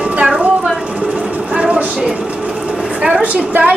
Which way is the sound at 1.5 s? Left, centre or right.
Right.